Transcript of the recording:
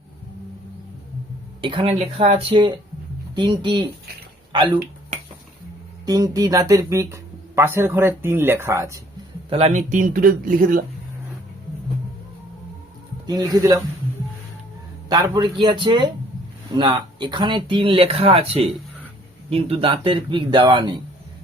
এখানে লেখা আছে তিনটি আলু, তিনটি দাঁতের পিক, পাশের ঘরে 3 লেখা আছে, তাহলে আমি 3 তুলে লিখে দিলাম, 3 লিখে দিলাম। তারপরে কি আছে না, এখানে 3 লেখা আছে কিন্তু দাঁতের পিক দেওয়া নেই।